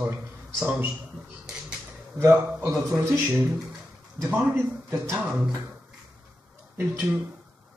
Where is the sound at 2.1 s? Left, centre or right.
Right.